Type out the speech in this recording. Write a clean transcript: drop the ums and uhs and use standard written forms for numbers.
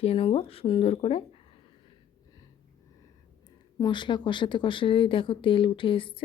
নেবো সুন্দর করে। মশলা কষাতে কষাতেই দেখো তেল উঠে এসছে।